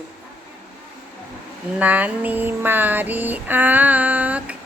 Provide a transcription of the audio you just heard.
નાની મારી આંખ.